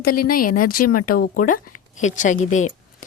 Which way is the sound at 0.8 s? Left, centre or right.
Left.